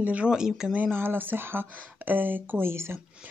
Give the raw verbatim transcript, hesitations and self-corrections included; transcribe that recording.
للرائي وكمان على صحة آه كويسة.